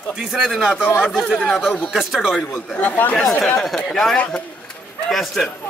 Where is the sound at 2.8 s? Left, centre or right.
Left.